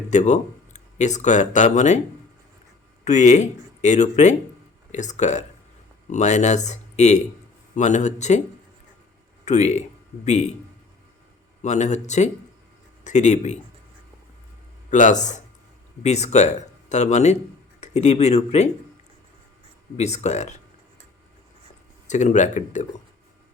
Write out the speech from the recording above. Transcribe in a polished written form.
দেব square, তার মানে two এ এর উপরে স্কোয়ার, মাইনাস এ মানে হচ্ছে টু এ, বি মানে হচ্ছে three B, plus B square, তার মানে থ্রি বির উপরে B square, second bracket দেব।